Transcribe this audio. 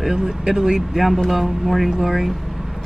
Italy down below, Morning Glory.